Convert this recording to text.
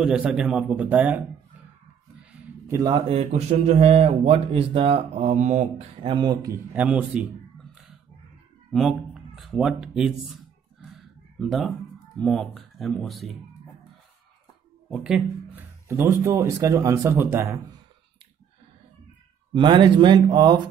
जैसा कि हम आपको बताया कि क्वेश्चन जो है what is the MOC MOC MOC, what is the MOC MOC। Okay, तो दोस्तों इसका जो आंसर होता है मैनेजमेंट ऑफ।